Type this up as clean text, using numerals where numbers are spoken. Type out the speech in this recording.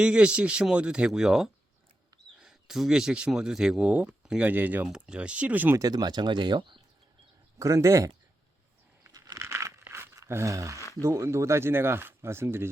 4개씩 심어도 되고요. 2개씩 심어도 되고, 그러니까 이제 씨로 심을 때도 마찬가지예요. 그런데 노다지 내가 말씀드리죠.